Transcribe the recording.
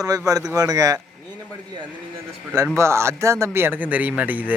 போய் படுத்துக்குவானுங்க. நீ என்ன படுக்கலையா? அந்த நீ தான். நண்பா, அதான் தம்பி எனக்கும் தெரிய மாட்டேங்குது.